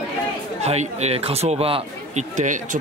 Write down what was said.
はい、火葬場行ってちょっ